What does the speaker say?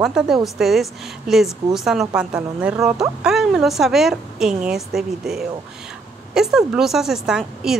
¿Cuántas de ustedes les gustan los pantalones rotos? Háganmelo saber en este video. Estas blusas están